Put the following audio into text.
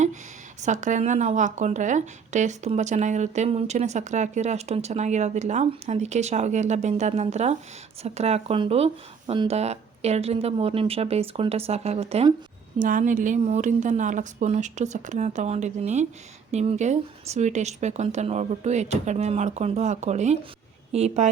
ಸಕ್ಕರೆನ ನಾವು ಹಾಕ್ಕೊಂಡ್ರೆ ಟೇಸ್ಟ್ ತುಂಬ ಚೆನ್ನಾಗಿರುತ್ತೆ. ಮುಂಚೆನೇ ಸಕ್ಕರೆ ಹಾಕಿದರೆ ಅಷ್ಟೊಂದು ಚೆನ್ನಾಗಿರೋದಿಲ್ಲ. ಅದಕ್ಕೆ ಶಾವಿಗೆ ಎಲ್ಲ ಬೆಂದಾದ ನಂತರ ಸಕ್ಕರೆ ಹಾಕ್ಕೊಂಡು ಒಂದು 2ರಿಂದ 3 ನಿಮಿಷ ಬೇಯಿಸ್ಕೊಂಡ್ರೆ ಸಾಕಾಗುತ್ತೆ. ನಾನಿಲ್ಲಿ 3ರಿಂದ 4 ಸ್ಪೂನಷ್ಟು ಸಕ್ಕರೆನ ತೊಗೊಂಡಿದ್ದೀನಿ. ನಿಮಗೆ ಸ್ವೀಟ್ ಎಷ್ಟು ಬೇಕು ಅಂತ ನೋಡಿಬಿಟ್ಟು ಹೆಚ್ಚು ಕಡಿಮೆ ಮಾಡಿಕೊಂಡು ಹಾಕ್ಕೊಳ್ಳಿ. ಈ ಪಾಯಸ.